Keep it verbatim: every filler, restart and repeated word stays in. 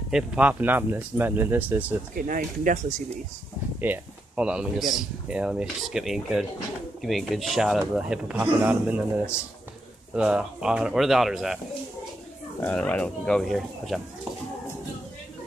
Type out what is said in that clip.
Hippopotamus, this, this, this. Okay, now you can definitely see these. Yeah. Hold on, let me just yeah, let me just get me a good, give me a good shot of the hippopotamus. The otter, where are the otters at? I don't know. I don't go over here. Watch out.